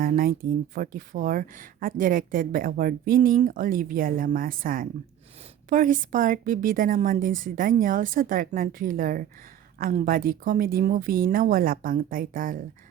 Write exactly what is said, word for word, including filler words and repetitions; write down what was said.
nineteen forty-four at directed by award-winning Olivia Lamasan. For his part, bibida naman din si Daniel sa dark na thriller, ang buddy comedy movie na wala pang title.